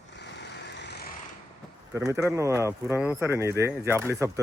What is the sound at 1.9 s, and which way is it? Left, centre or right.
Speech, centre.